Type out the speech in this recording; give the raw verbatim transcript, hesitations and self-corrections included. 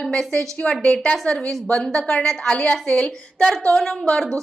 Message किंवा data service बंद करण्यात आली असेल तर तो नंबर.